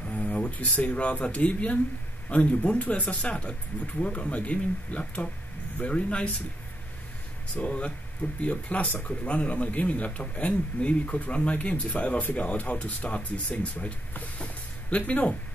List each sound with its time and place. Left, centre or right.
0.0 s a sound: left
0.5 s speech: left
7.6 s speech: left